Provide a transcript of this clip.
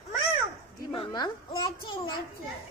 কি মাম্মা? নাচে নাচে।